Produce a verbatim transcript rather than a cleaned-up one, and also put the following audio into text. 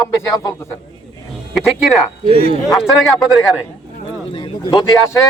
বেশি এখন চলতেছেন, কি ঠিক কি না? আসছে নাকি আপনাদের এখানে? যদি আসে।